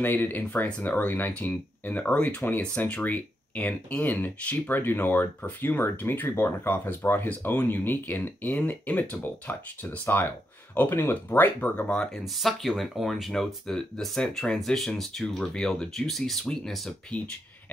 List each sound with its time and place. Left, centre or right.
0.0 s speech: left
12.4 s speech: centre